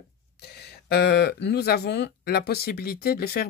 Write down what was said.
Nous avons la possibilité de les faire.